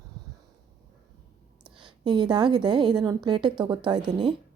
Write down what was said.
ಈಗ ಇದಾಗಿದೆ. ಇದನ್ನು ಒಂದು ಪ್ಲೇಟಿಗೆ ತಗೋತಾ ಇದ್ದೀನಿ.